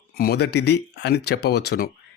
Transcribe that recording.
మొదటిది అని చెప్పవచ్చును.